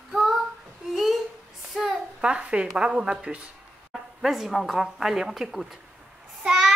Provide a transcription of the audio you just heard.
Police. Parfait, bravo ma puce. Vas-y mon grand, allez, on t'écoute. Ça.